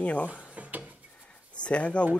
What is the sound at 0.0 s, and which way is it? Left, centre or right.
Speech, left.